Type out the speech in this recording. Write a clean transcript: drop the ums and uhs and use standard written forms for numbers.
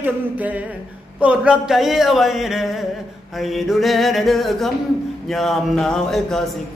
จนแก่โปรดรับใจเอาไว้แน่ให้ดูแลแน่เด้อคำยามหนาวไอ้กาสิ